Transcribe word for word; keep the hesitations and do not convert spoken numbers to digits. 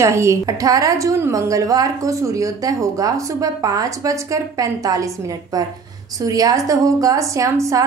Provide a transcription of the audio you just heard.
चाहिए। अठारह जून मंगलवार को सूर्योदय होगा सुबह पाँच बजकर पैंतालीस मिनट पर, सूर्यास्त होगा शाम सात।